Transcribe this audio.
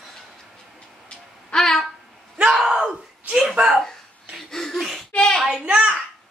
I'm out. No! Jibo! I'm not!